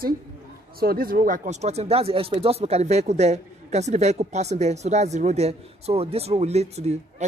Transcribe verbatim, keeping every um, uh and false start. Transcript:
So this road we are constructing, that's the express. Just look at the vehicle there. You can see the vehicle passing there. So that's the road there. So this road will lead to the.